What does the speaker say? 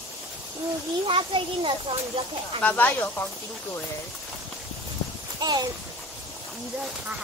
你离它最近的时候，你就可以按。爸爸有黄金鬼。哎，你的他。